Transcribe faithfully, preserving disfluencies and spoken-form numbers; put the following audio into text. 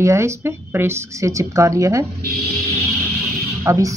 लिया है, इस पे प्रेस से चिपका लिया है। अब इस।